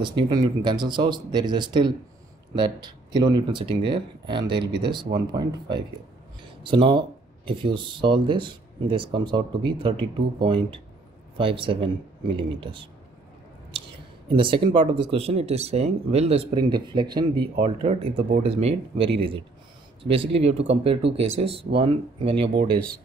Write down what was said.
This Newton Newton cancels out. There is a still that kilonewton sitting there, and there will be this 1.5 here. So now if you solve this, this comes out to be 32.57 millimeters. In the second part of this question, it is saying, will the spring deflection be altered if the board is made very rigid? So basically we have to compare two cases. One, when your board is